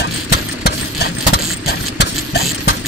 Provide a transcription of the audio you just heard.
(no speech)